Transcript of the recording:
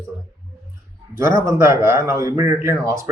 ಜ್ವರ ಬಂದಾಗ ನಾವು ಇಮಿಡಿಯೇಟ್ಲಿ ನಾವು ಹಾಸ್ಪಿಟಲ್.